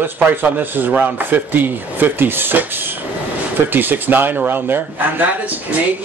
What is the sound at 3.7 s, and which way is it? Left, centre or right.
Speech, right.